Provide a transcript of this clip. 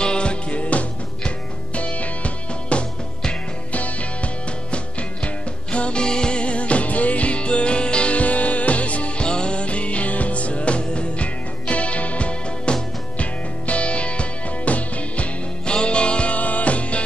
Market. I'm in the papers on the inside. I'm on.